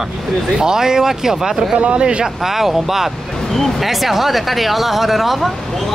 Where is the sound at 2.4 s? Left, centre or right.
Centre.